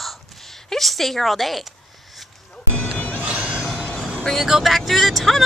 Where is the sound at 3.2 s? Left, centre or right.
Right.